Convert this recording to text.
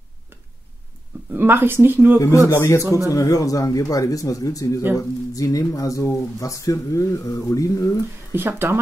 Mache ich es nicht nur kurz. Wir müssen, glaube ich, jetzt kurz unseren Hörern sagen, wir beide wissen, was Ölziehen ist, aber Sie nehmen also was für ein Öl? Olivenöl? Ich habe damals